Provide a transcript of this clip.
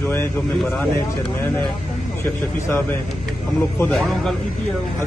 जो हैं, जो मेम्बरान हैं, चेयरमैन है, शेख शफी साहब हैं, हम लोग खुद आए।